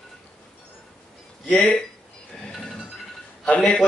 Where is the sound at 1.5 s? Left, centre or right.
Left.